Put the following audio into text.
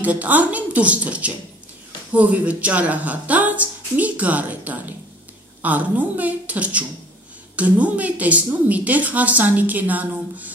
Առնեմ դուրս թռչեմ։ Հովիվը ճարահատած մի գառ է տալի։ Առնում է, թռչում։ Գնում է, տեսնում մի տեղ հարսանիք են անում։